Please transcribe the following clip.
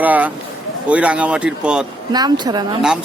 ওই রাঙামাটির পথ নাম ছাড়া নাম। নাম।